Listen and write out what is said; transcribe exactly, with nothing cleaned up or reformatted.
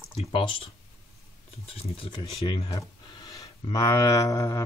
Die past. Het is niet dat ik er geen heb. Maar.